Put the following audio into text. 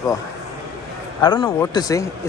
I don't know what to say.